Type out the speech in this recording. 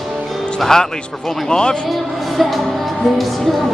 It's the Hartleys performing live.